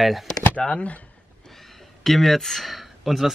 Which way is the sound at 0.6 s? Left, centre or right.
Left.